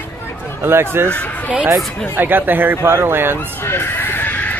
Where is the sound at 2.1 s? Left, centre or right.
Right.